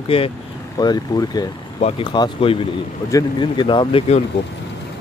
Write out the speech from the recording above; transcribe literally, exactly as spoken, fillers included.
के और हरीपुर के हैं, बाकी ख़ास कोई भी नहीं है। और जिन जिनके नाम लिखे उनको।